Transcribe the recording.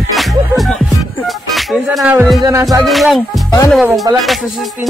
Pasensya na, pasensya na. Saging lang. Pang ano ba, pang palakas sa system.